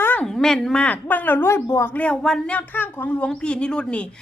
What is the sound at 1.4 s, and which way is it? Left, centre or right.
Speech, left.